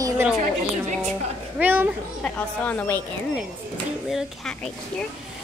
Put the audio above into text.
Little animal room, but also on the way in, there's this cute little cat right here.